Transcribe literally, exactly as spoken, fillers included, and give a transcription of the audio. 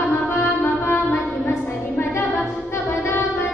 మ ప మ ప మ ని మ స రి మ ద ప ద ప ద ప.